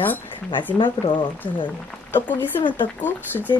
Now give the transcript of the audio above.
마지막으로 저는 떡국 있으면 떡국, 수제.